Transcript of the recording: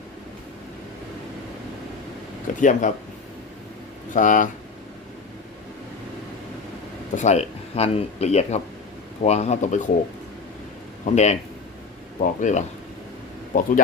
กระเทียมครับ ข่า ตะไคร้หั่นละเอียดครับ เพราะว่าเราต้องไปโขลก หอมแดง ปอกเลยเหรอ ปอกทุกอย่าง